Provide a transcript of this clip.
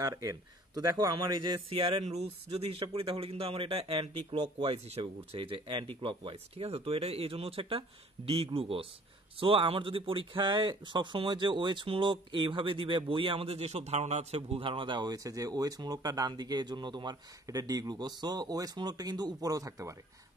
তো দেখো আমার এই যে CRN rules যদি হিসাব করি তাহলে কিন্তু আমার এটা অ্যান্টি ক্লকওয়াইজ হিসেবে ঘুরছে, এই যে অ্যান্টি ক্লকওয়াইজ, ঠিক আছে। তো এটা এই জন্য হচ্ছে একটা D glucose. So আমার যদি পরীক্ষায় সবসময় যে OH মূলক এইভাবে দিবে, বইয়ে আমাদের যেসব ধারণা আছে ভুল ধারণা দেওয়া হয়েছে যে OH মূলকটা ডান দিকে, এর জন্য তোমার এটা D glucose. So OH মূলকটা কিন্তু উপরেও থাকতে পারে।